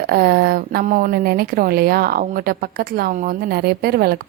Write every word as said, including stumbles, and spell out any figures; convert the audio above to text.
நம்ம ஒன்று நினைக்கிறோம் இல்லையா, அவங்ககிட்ட பக்கத்தில் அவங்க வந்து நிறைய பேர் விளக்கு.